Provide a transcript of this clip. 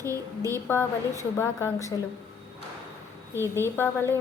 దీపావళి శుభాకాంక్షలు. ఈ దీపావళి.